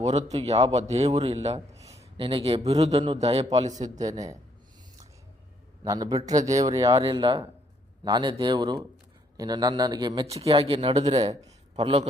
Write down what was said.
ಹೊರತು ಯಾವ ದೇವರು ಇಲ್ಲ. ನಿನಗೆ ಬಿರುದನ್ನು ದಯಪಾಲಿಸಿದ್ದೇನೆ. ನಾನು ಬಿಟ್ಟರೆ ದೇವರು ಯಾರಿಲ್ಲ, ನಾನೇ ದೇವರು. ನೀನು ನನಗೆ ಮೆಚ್ಚುಗೆಯಾಗಿ ನಡೆದರೆ ಪರಲೋಕ.